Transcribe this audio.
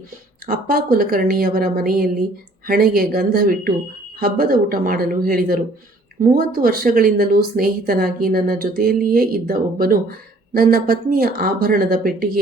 ಅಪ್ಪ ಕುಲಕರ್ಣಿಯವರ ಮನೆಯಲ್ಲಿ ಹಣೆಗೆ ಗಂಧವಿಟ್ಟು ಹಬ್ಬದ ಊಟ ಮಾಡಲು ಹೇಳಿದರು. 30 ವರ್ಷಗಳಿಂದಲೂ ಸ್ನೇಹಿತನಾಗಿ ನನ್ನ ಜೊತೆಯಲ್ಲಿಯೇ ಇದ್ದ ಒಬ್ಬನು ನನ್ನ ಪತ್ನಿಯ ಆಭರಣದ ಪೆಟ್ಟಿಗೆ.